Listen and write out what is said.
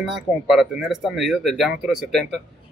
Nada como para tener esta medida del diámetro de 70.